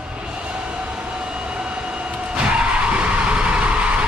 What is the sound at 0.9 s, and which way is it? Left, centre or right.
Vehicle, right.